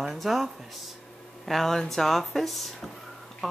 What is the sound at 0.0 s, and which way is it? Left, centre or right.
Speech, centre.